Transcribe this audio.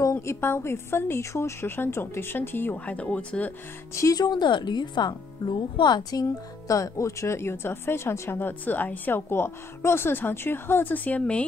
中一般会分离出13种对身体有害的物质，其中的氯仿、氯化金等物质有着非常强的致癌效果。若是常去喝这些没